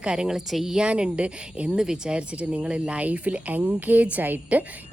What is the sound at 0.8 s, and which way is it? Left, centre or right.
A woman's voice, right.